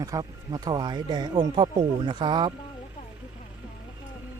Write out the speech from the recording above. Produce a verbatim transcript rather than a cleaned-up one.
นะครับ มาถวายแด่องค์พ่อปู่นะครับ ได้แล้วก็อธิษฐานมาแล้วก็